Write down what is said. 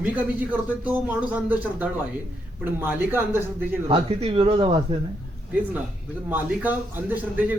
भूमिका मी जी करतोय तो माणूस अंधश्रद्धाळू आहे, पण मालिका अंधश्रद्धेच्या विरोधात. हा किती विरोधाभास आहे ना. तेच ना, म्हणजे मालिका अंधश्रद्धेच्या.